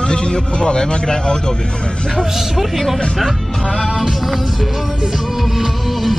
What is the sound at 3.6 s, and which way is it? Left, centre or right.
Music, left.